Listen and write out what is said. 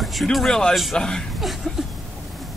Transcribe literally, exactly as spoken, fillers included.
You do realize. Uh,